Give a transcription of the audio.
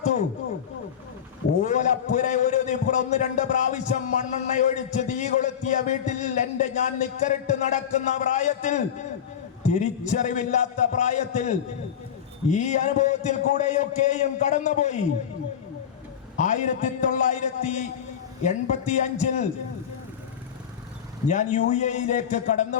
ഓലപ്പുര ഒന്ന് രണ്ട് പ്രാവശ്യം മണ്ണെണ്ണയൊഴിച്ച് തീ കൊളുത്തിയ വീട്ടിൽ ഞാൻ നിക്കറിട്ട് നടക്കുന്ന പ്രായത്തിൽ, തിരിച്ചറിവില്ലാത്ത പ്രായത്തിൽ ഈ അനുഭവത്തിൽ കൂടെയൊക്കെയും കടന്നുപോയി. 1985-ൽ ഞാൻ UAE-യിലേക്ക് കടന്നു.